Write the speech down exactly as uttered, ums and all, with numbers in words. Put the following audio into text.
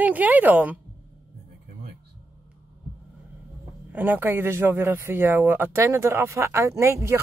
Denk jij dan? Nee, ik helemaal niks. En nou kan je dus wel weer even jouw antenne eraf uit. Nee, je